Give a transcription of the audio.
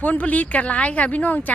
ผลผลิตก็หลายค่ะพี่น้องจ๋า